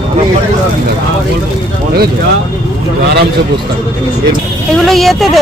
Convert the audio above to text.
ঠিক আছে, আরামসে বসতে হবে। এগুলো ইয়েতে।